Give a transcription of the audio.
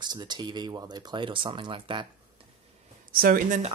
To the TV while they played or something like that. So in the